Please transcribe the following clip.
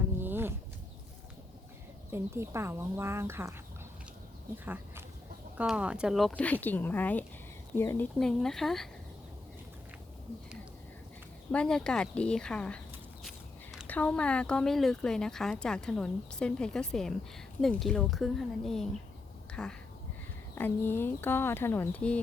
นี้ เป็นที่ป่าว่างๆค่ะ นี่ค่ะ ก็จะรกด้วยกิ่งไม้เยอะนิดนึงนะคะ บรรยากาศดีค่ะ เข้ามาก็ไม่ลึกเลยนะคะ จากถนนเส้นเพชรเกษม1กิโลครึ่งเท่านั้นเองค่ะ อันนี้ก็ถนนที่